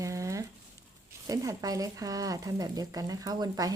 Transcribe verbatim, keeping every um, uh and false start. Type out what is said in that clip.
นะ เส้นถัดไปเลยค่ะทำแบบเดียวกันนะคะ วนไป